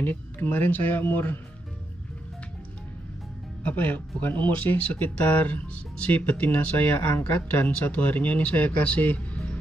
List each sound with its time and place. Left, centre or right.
0.0 s speech: left
3.6 s speech: left
9.3 s music: left